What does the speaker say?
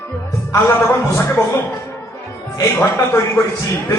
আল্লাহ তখন মুসাকে বলল, এই ঘরটা তৈরি করেছি।